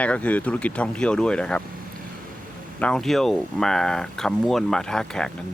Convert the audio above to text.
ก็คือธุรกิจท่องเที่ยวด้วยนะครับ นักท่องเที่ยวมาคำม่วนมาท่าแขกนั้น